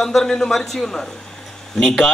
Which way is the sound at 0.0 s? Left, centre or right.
Centre.